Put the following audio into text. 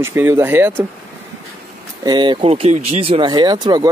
De pneu da retro. Coloquei o diesel na retro, agora.